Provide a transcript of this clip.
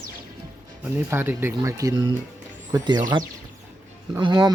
วันนี้พาเด็กๆมากินก๋วยเตี๋ยวครับ น้องฮอม